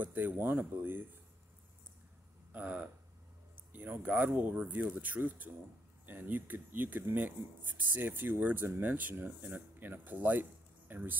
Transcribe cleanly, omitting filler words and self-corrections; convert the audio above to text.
What they want to believe. You know, God will reveal the truth to them, and you could say a few words and mention it in a polite and